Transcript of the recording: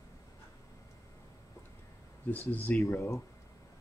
This is 0.